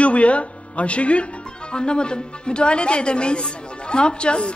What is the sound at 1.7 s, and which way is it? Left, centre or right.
Speech, left.